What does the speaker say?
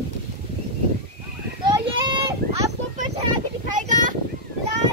तो ये आपको ऊपर चढ़ा के दिखाएगा।